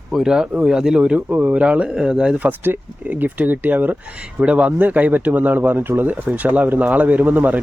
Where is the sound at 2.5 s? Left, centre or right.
Right.